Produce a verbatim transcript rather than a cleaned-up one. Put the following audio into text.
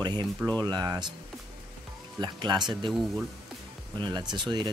Por ejemplo, las, las clases de Google. Bueno, el acceso directo.